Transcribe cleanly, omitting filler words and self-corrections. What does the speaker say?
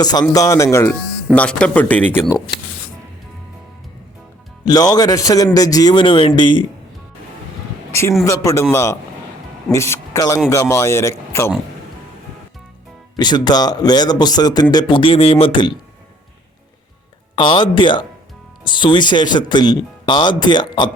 സന്താനങ്ങൾ നഷ്ടപ്പെട്ടിരിക്കുന്നു. ലോകരക്ഷകന്റെ ജീവനു വേണ്ടി ചിന്തപ്പെടുന്ന നിഷ്കളങ്കമായ രക്തം. വിശുദ്ധ വേദപുസ്തകത്തിന്റെ പുതിയ നിയമത്തിൽ ആദ്യ സുവിശേഷത്തിൽ ആദ്യ